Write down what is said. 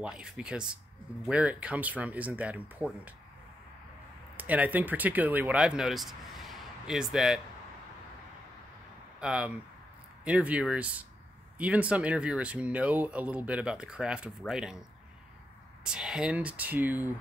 Life, because where it comes from isn't that important. And I think particularly what I've noticed is that interviewers, even some interviewers who know a little bit about the craft of writing, tend to